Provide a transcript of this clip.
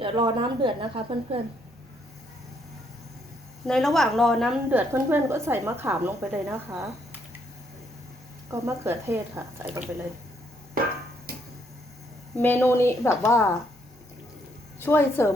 ดี๋ยวรอน้ำเดือดนะคะเพื่อนๆ ในระหว่างรอน้ำเดือดเพื่อนๆก็ใส่มะขามลงไปเลยนะคะ ก็มะเขือเทศค่ะ ใส่ลงไปเลย เมนูนี้แบบว่า ช่วยเสริม